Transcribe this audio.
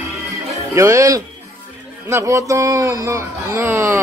Joel, una foto, no, no.